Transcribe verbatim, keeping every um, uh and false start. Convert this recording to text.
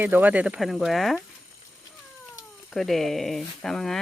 너가 대답하는 거야. 그래, 까망아.